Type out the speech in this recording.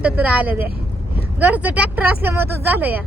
तर आलं ते घरचं ट्रॅक्टर असल्यामुळे तर झालं या.